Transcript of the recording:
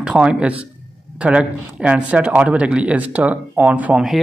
Time is correct and set automatically is turned on from here.